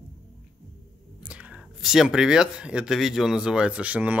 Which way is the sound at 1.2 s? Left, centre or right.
Centre.